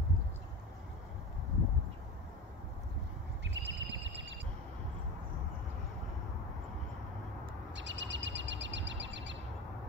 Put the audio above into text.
(no speech)